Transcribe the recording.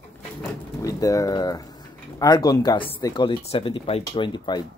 With the argon gas, they call it 7525.